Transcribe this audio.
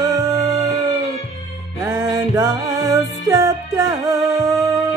And I'll step down.